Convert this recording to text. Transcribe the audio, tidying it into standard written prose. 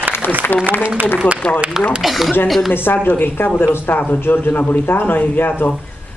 Questo momento di cordoglio leggendo il messaggio che il Capo dello Stato, Giorgio Napolitano, ha inviato.